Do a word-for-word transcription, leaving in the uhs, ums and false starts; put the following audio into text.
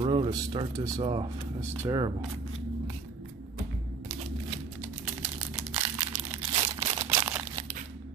Row to start this off. That's terrible.